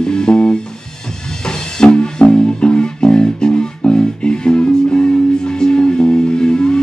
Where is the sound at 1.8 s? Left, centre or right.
Left.